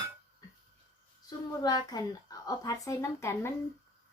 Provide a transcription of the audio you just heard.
สมมุติว่าคันเอาผัดใส่นำกันมัน